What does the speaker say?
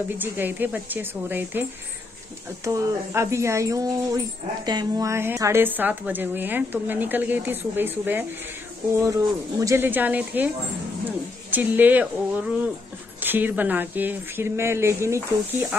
अभी जी गए थे, बच्चे सो रहे थे, तो अभी आई हूँ। टाइम हुआ है 7:30 बजे हुए हैं। तो मैं निकल गई थी सुबह ही सुबह और मुझे ले जाने थे चिल्ले और खीर बना के। फिर मैं ले गई नहीं क्योंकि।